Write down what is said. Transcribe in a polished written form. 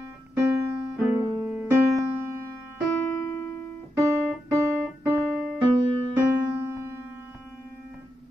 (no speech)